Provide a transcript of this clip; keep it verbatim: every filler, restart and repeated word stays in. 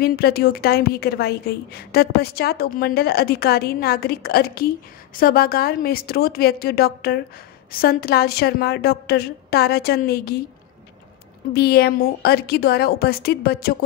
विभिन्न प्रतियोगिताएं भी करवाई गई। तत्पश्चात उपमंडल अधिकारी नागरिक अर्की सभागार में स्रोत व्यक्तियों doctor Santlal Sharma, doctor Tarachand Negi, B M O Arki द्वारा उपस्थित बच्चों को।